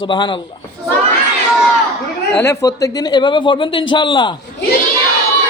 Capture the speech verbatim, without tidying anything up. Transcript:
সুবহানাল্লাহ। তাহলে প্রত্যেকদিন এভাবে পড়বেন তো ইনশাআল্লাহ।